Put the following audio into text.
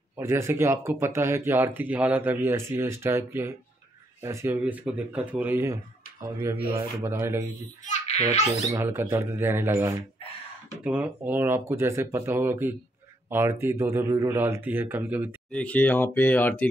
और जैसे कि आपको पता है कि आरती की हालत अभी ऐसी है, इस टाइप की ऐसी अभी इसको दिक्कत हो रही है। अभी अभी आए तो बताने लगी कि थोड़ा पेट में हल्का दर्द देने लगा है। तो और आपको जैसे पता होगा कि आरती दो दो वीडियो डालती है कभी कभी। देखिए यहाँ पे आरती।